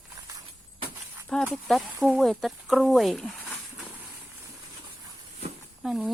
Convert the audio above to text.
พาไปตัดกล้วย ตัดกล้วย มานี